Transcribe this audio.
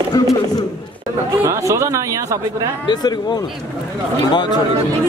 सोध न यहाँ सबै कुरा। बेसरी घुमाउनु।